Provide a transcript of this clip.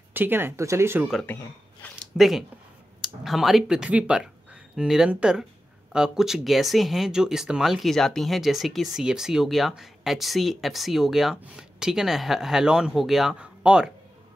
ठीक है ना। तो चलिए शुरू करते हैं। देखें, हमारी पृथ्वी पर निरंतर कुछ गैसें हैं जो इस्तेमाल की जाती हैं, जैसे कि CFC हो गया, HCFC हो गया, ठीक है ना, हेलॉन हो गया और